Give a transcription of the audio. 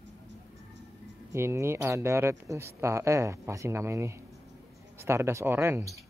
Ini ada Red Star, apa sih nama ini? Stardust Orange.